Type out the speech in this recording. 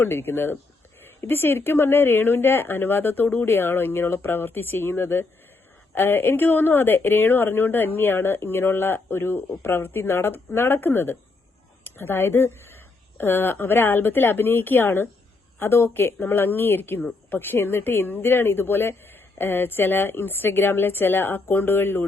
കൊണ്ടിരിക്കുന്നത്. ഇത് ശരിക്കും പറഞ്ഞാൽ രേണുവിന്റെ അനുവാദത്തോടു കൂടിയാണോ ഇങ്ങനെയുള്ള പ്രവൃത്തി ചെയ്യുന്നത്? എനിക്ക് തോന്നുന്നു അതെ, രേണു അറിഞ്ഞുകൊണ്ട് തന്നെയാണ് ഇങ്ങനെയുള്ള ഒരു പ്രവൃത്തി നടക്കുന്നത്. അതായത് അവരെ ആൽബത്തിൽ അഭിനയിക്കുകയാണ്, അതൊക്കെ നമ്മൾ അംഗീകരിക്കുന്നു. പക്ഷെ എന്നിട്ട് എന്തിനാണ് ഇതുപോലെ ചില ഇൻസ്റ്റഗ്രാമിലെ ചില അക്കൗണ്ടുകളിലൂടെ